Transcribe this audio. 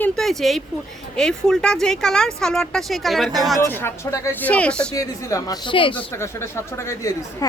কিন্তু এই যে এই ফুলটা যেই কালার, সালোয়ারটা সেই কালার দেওয়া আছে। 700 টাকায় যে অফারটা দিয়ে দিছিলাম, 850 টাকা, সেটা 700 টাকায় দিয়ে দিছি।